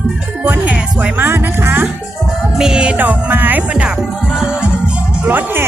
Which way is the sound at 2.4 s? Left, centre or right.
Centre.